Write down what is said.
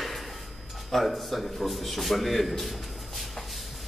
А, это Саня просто еще болеет.